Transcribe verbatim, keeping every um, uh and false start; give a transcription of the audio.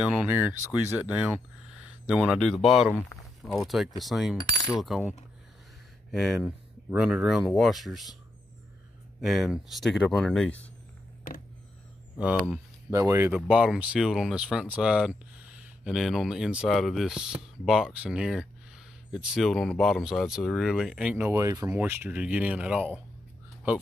Down on here, squeeze that down. Then when I do the bottom, I will take the same silicone and run it around the washers and stick it up underneath. Um, that way the bottom sealed on this front side, and then on the inside of this box in here, it's sealed on the bottom side, so there really ain't no way for moisture to get in at all. Hopefully.